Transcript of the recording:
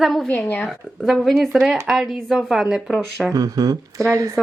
Zamówienie. Zamówienie zrealizowane, proszę. Zrealizowane.